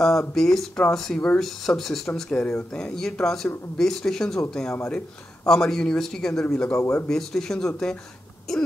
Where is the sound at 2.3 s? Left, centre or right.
Left.